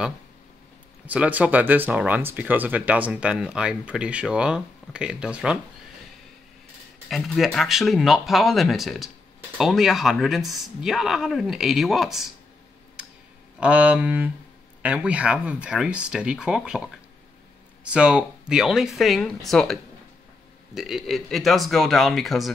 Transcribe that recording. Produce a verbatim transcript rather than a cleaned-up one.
So let's hope that this now runs, because if it doesn't, then I'm pretty sure. Okay, it does run. And we're actually not power limited. Only a hundred and, yeah, a hundred and eighty watts. Um, and we have a very steady core clock. So the only thing, so it, it, it does go down because